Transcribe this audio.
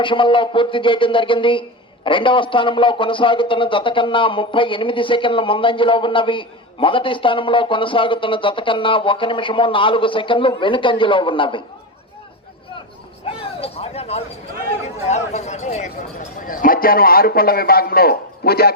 నిమిషంలో పూర్తి చేయడం జరిగింది. రెండవ స్థానంలో కొనసాగుతున్న జత కన్నా 38 సెకండ్ల ముందంజలో ఉన్నవి. మొదటి స్థానంలో కొనసాగుతున్న జత కన్నా 1 నిమిషము 4 సెకండ్లు వెనుకంజలో ఉన్నవి. మధ్యాహ్నం 6 పళ్ల విభాగంలో పూజా.